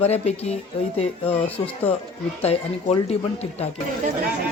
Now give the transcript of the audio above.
बऱ्यापैकी इथे स्वस्त विकताय आणि क्वालिटी पण ठीकठाक आहे.